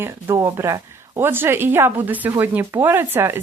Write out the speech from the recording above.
Добре. Отже, і я буду сьогодні поратися.